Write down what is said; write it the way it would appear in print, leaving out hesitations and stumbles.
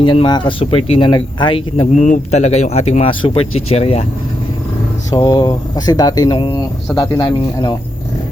Yan mga ka-Super T na nag-move talaga yung ating mga super chichirya. So kasi dati nung sa dati naming ano.